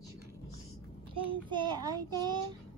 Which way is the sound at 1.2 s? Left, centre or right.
Centre.